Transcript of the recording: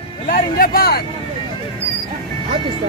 எல்லாரும் இங்க பார்.